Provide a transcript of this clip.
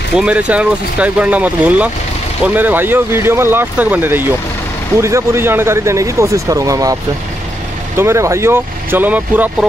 वो मेरे चैनल को सब्सक्राइब करना मत भूलना। और मेरे भाइयों वीडियो में लास्ट तक बने रहियो, पूरी से पूरी जानकारी देने की कोशिश करूँगा मैं आपसे। तो मेरे भाइयों चलो मैं पूरा।